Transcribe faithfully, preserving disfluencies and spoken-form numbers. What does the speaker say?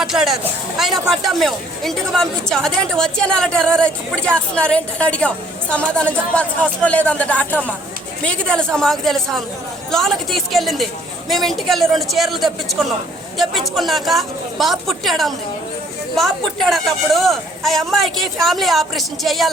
మాట్లాడారు. అయినా పడ్డాం మేము, ఇంటికి పంపించాం. అదేంటి వచ్చే నెల డెలివరీ అయితే ఇప్పుడు చేస్తున్నారు ఏంటి అని అడిగాం. సమాధానం చెప్పాల్సిన అవసరం లేదంది డాక్టర్ అమ్మ. మీకు తెలుసా మాకు తెలుసా అంది. లోనకి తీసుకెళ్ళింది. మేము ఇంటికి వెళ్ళి రెండు చీరలు తెప్పించుకున్నాం. తెప్పించుకున్నాక బాబు పుట్టాడు అంది. బాబు పుట్టాడు అన్నప్పుడు ఆ అమ్మాయికి ఫ్యామిలీ ఆపరేషన్ చేయాలి.